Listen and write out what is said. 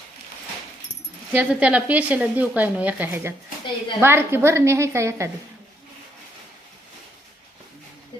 त्याचं त्याला पेशल देऊ काय नो एका ह्याच्यात. बारकी भरणी आहे का एखादी?